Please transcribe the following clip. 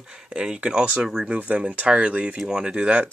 And you can also remove them entirely if you want to do that.